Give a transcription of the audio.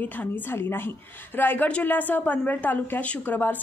हानी झाली नाही. रायगड जिल्ह्यासह पनवेल तालुक्यात शुक्रवार.